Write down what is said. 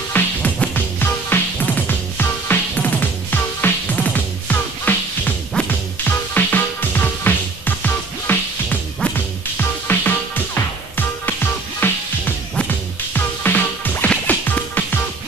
(no speech)